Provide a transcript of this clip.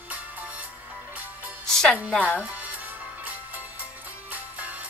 Chanel.